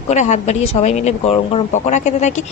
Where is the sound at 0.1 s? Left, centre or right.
Left.